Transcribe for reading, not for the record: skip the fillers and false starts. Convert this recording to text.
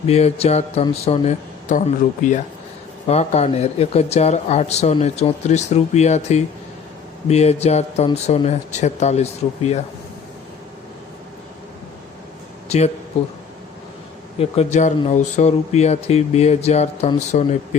2303 રૂપિયા. વાંકાનેર 1834 રૂપિયાથી 2346 રૂપિયા. જેતપુર 1900 રૂપિયાથી 2300.